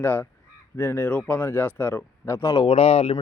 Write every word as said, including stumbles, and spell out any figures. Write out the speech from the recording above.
దీనిని రూపొందన చేస్తారు. గతంలో ఉడా లిమిట్.